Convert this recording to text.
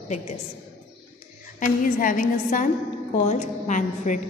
Like this. And he is having a son called Manfred.